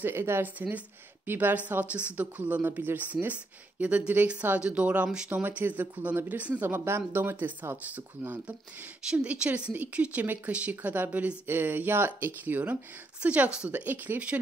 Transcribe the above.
Ederseniz biber salçası da kullanabilirsiniz. Ya da direkt sadece doğranmış domates de kullanabilirsiniz ama ben domates salçası kullandım. Şimdi içerisine 2-3 yemek kaşığı kadar böyle yağ ekliyorum. Sıcak su da ekleyip şöyle